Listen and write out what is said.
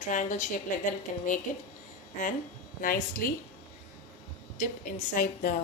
Triangle shape like that you can make it, and nicely dip inside the